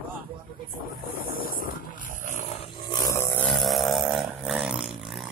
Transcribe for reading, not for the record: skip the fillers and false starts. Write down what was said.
Kuat untuk Sobat.